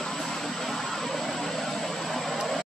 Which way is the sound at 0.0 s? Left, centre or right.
Centre.